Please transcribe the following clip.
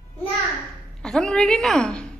না। এখনো রেডি না?